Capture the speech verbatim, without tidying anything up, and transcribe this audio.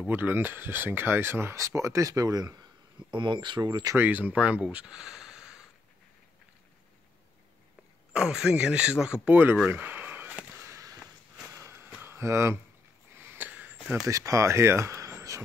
Woodland, just in case, and I spotted this building amongst all the trees and brambles. I'm thinking this is like a boiler room. Um, I have this part here.